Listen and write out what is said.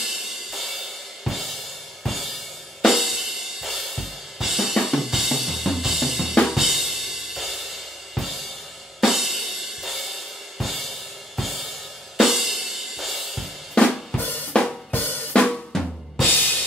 (no speech)